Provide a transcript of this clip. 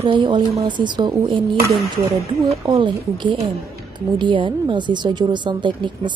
Diraih oleh mahasiswa UNY dan juara 2 oleh UGM. Kemudian, mahasiswa jurusan Teknik Mesin.